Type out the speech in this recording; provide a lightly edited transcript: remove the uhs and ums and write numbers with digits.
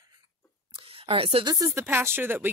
All right, so this is the pasture that we